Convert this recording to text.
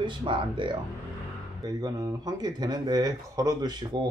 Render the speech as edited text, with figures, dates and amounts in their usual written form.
뜨시면 안 돼요. 그러니까 이거는 환기 되는데 걸어 두시고.